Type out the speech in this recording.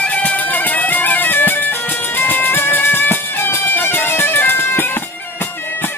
(no speech)